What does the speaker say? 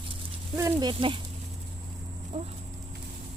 ลื่นเบ็ดไหม โอ้